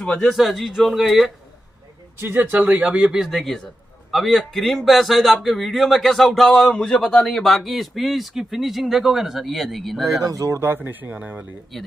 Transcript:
वजह से अजीत जोन का ये चीजें चल रही है। अब ये पीस देखिए सर, अब ये क्रीम पे है, शायद आपके वीडियो में कैसा उठा हुआ है मुझे पता नहीं है। बाकी इस पीस की फिनिशिंग देखोगे ना सर, ये देखिए नजारा देखिए, एकदम जोरदार फिनिशिंग आने वाली है। ये।